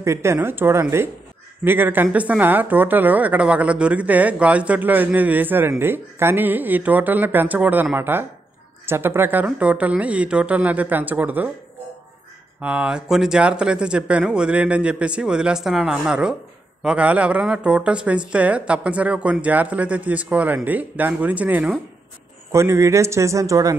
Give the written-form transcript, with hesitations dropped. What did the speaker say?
పెట్టాను, చూడండి. మీకు ఇక్కడ కనిపిస్తున్న టోటల్ ఇక్కడ ఒకళ్ళు దొరికితే గాజు తొట్టులో అనేది వేశారండి. కానీ ఈ టోటల్ని పెంచకూడదు అనమాట. చట్ట ప్రకారం ఈ టోటల్ని అయితే పెంచకూడదు. కొన్ని జాగ్రత్తలు అయితే చెప్పాను, వదిలేయండి అని చెప్పేసి వదిలేస్తానని అన్నారు. ఒకవేళ ఎవరైనా టోటల్స్ పెంచితే తప్పనిసరిగా కొన్ని జాగ్రత్తలు అయితే తీసుకోవాలండి. దాని గురించి నేను కొన్ని వీడియోస్ చేశాను, చూడండి.